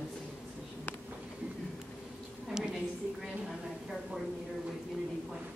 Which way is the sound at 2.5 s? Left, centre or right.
Centre.